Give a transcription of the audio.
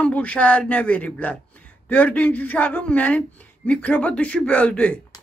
İstanbul şəhərinə veriblər. Dördüncü uşağım mənim mikroba düşüb öldü.